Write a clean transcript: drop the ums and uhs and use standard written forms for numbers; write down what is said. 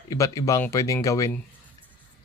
Iba't ibang pwedeng gawin.